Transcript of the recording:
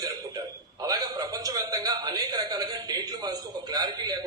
జరుపుకుంటారు. అలాగే ప్రపంచవ్యాప్తంగా అనేక రకాలుగా డేట్లు మారుస్తూ ఒక క్లారిటీ లేకుండా.